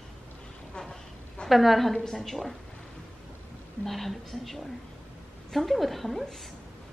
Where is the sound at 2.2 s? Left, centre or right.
Centre.